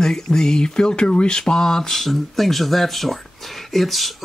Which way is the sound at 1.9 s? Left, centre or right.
Centre.